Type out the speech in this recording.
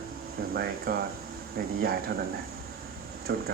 หรือไม่ก็ในนิยายเท่านั้นแหละ จนกระ